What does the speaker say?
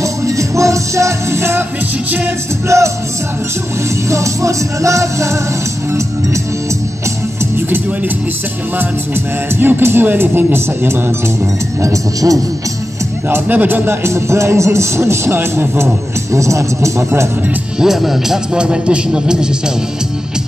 Only get one shot, do not miss your chance to blow. This opportunity comes once in a lifetime. You can do anything you set your mind to, man. You can do anything you set your mind to, man. That is the truth. Now, I've never done that in the blazing sunshine before. It was hard to keep my breath. But yeah, man, that's my rendition of Lose Yourself.